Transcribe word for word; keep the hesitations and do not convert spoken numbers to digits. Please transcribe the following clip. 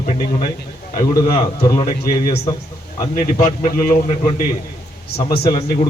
Pending ఉన్నాయి. అవి కూడా త్వరలోనే క్లియర్ చేస్తాం. అన్ని డిపార్ట్మెంట్లలో ఉన్నటువంటి సమస్యలన్నీ కూడా.